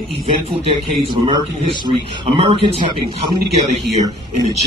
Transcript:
Eventful decades of American history, Americans have been coming together here in the